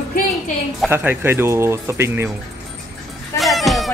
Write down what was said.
พี่จริง ถ้าใครเคยดูสปริงนิว ก็จะเจอคน